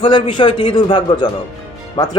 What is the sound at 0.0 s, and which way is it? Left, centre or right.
A man's voice, centre.